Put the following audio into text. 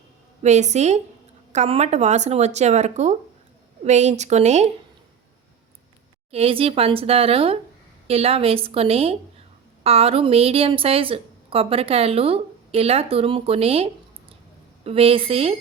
వేసి కమ్మటి వాసన వచ్చే వరకు వేయించుకొని కేజీ పంచదార ఇలా వేసుకొని 6 మీడియం సైజ్ కొబ్బరికాయలు ఇలా తురుముకొని వేసి.